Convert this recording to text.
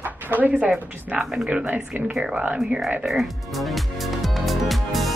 Probably because I've just not been good with my skincare while I'm here either.